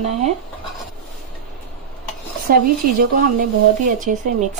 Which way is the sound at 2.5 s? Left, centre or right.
Right.